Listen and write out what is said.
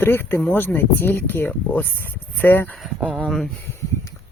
Стригти можна тільки ось це.